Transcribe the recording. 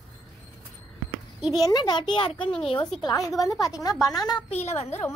இது என்ன டர்ட்டியாக இருக்குன்னு நீங்கள் யோசிக்கலாம். இது வந்து பார்த்தீங்கன்னா பனானா பீல வந்து ரொம்ப